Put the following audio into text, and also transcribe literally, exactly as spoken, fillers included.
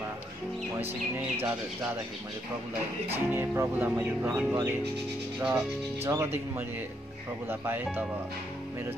म यसरी नै जाँदा जाँदाखेरि मैले प्रभुलाई चिनेँ, प्रभुलाई मैले ग्रहण गरेँ र जबदेखि मैले प्रभुलाई पाएँ तब मेरो।